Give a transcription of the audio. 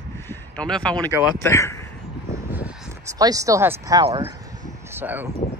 Don't know if I want to go up there. This place still has power, so.